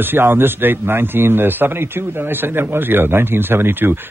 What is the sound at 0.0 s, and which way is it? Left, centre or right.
Speech, right.